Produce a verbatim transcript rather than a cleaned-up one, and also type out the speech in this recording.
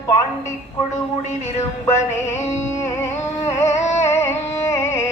Pontic Kodumudi விரும்பனே.